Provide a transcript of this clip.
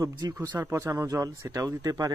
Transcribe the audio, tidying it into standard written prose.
সবজি খোসার পচানো জল, সেটাও দিতে পারেন।